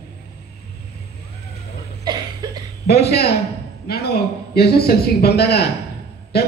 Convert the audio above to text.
ಬಹುಶಃ ನಾನು SSLCಗೆ ಬಂದಾಗ.